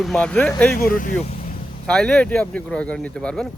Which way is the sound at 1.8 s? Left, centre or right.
Centre.